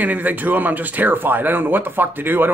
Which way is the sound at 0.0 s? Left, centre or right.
Right.